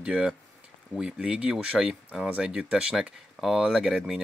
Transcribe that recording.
Új légiósai az együttesnek. A legeredményesebb.